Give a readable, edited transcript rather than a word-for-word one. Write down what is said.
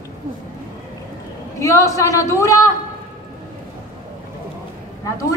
Diosa Natura, Natura.